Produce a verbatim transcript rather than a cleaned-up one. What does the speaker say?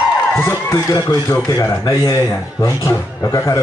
Tucoke tuingĩre kwĩ Joe Kĩgara na ihenya. Thank you. Ũka.